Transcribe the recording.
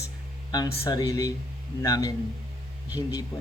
Ang sarili namin. Hindi po.